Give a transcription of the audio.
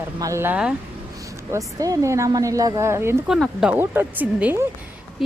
మళ్ళా వస్తే నేను అమ్మని ఇలాగా ఎందుకో నాకు డౌట్ వచ్చింది.